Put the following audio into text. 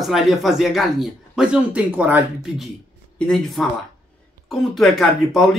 Lá ele ia fazer a galinha. Mas eu não tenho coragem de pedir e nem de falar. Como tu é cara de pau,